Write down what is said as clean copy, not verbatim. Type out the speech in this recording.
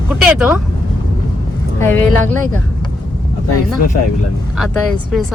कुठे येतो? हायवे लागलाय का? नाही ना? आता एक्सप्रेस हायवे लागली. आता एक्सप्रेस.